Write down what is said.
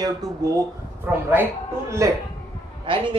Have to go from right to left and in the